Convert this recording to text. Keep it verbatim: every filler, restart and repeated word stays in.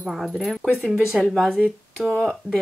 Padre. Questo invece è il vasetto.